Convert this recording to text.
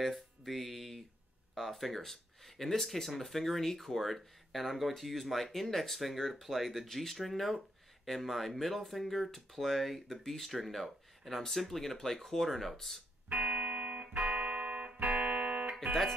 The fingers. In this case, I'm going to finger an E chord, and I'm going to use my index finger to play the G string note and my middle finger to play the B string note. And I'm simply going to play quarter notes. If that's